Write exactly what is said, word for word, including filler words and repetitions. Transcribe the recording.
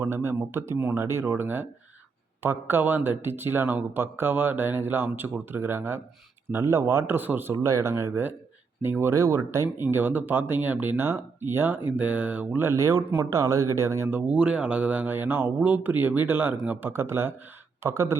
ஒன்றுமே முப்பத்தி மூணு அடி ரோடுங்க. பக்காவாக இந்த டிச்சிலாம் நமக்கு பக்காவாக ட்ரைனேஜ்லாம் அமைச்சு கொடுத்துருக்குறாங்க. நல்ல வாட்டர் சோர்ஸ் உள்ள இடங்க இது. நீங்கள் ஒரே ஒரு டைம் இங்கே வந்து பார்த்தீங்க அப்படின்னா, ஏன் இந்த உள்ள லேஅவுட் மட்டும் அழகு கிடையாதுங்க, இந்த ஊரே அழகு தாங்க. ஏன்னா அவ்வளோ பெரிய வீடெல்லாம் இருக்குங்க பக்கத்தில் பக்கத்தில்.